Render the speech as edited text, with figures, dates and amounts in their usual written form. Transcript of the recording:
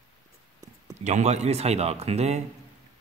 0과 1 사이다. 근데